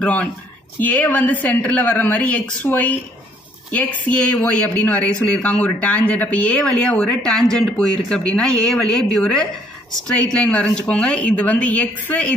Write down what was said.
Drawn. A வந்து சென்டரில் வர்ற மாதிரி XY XAY அப்படின்னு வரைய சொல்லியிருக்காங்க ஒரு டேஞ்சன்ட். அப்போ ஏ வழியாக ஒரு டேஞ்சன்ட் போயிருக்கு அப்படின்னா ஏ வழியாக இப்படி ஒரு ஸ்ட்ரைட் லைன் வரைஞ்சிக்கோங்க. இது வந்து எக்ஸ்,